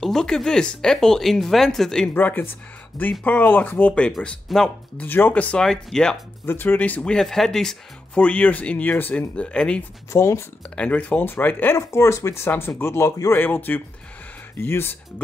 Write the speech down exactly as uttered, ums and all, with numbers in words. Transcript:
Look at this, Apple invented, in brackets, the parallax wallpapers. Now, the joke aside, yeah, the truth is we have had these for years and years in any phones, Android phones, right? And of course, with Samsung Good Lock, you're able to use